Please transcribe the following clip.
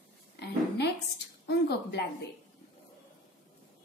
And next ఇంకొక black bead.